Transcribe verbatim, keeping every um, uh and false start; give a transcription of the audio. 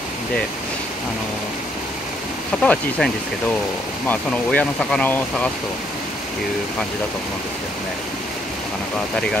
で、あの型は小さいんですけど、まあその親の魚を探すという感じだと思うんですけどね、なかなか当たりが。